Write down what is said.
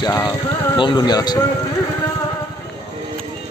Bomb ধুনীয়া লাগছে।